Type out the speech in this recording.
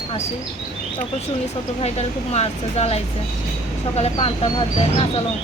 আসি, তখন শুনি ছোটো ভাইটার খুব মারছে, জ্বালাইছে। সকালে পান্তা ভাত দেয়, কাঁচা লঙ্কা।